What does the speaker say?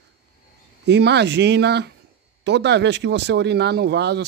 Imagina toda vez que você urinar no vaso,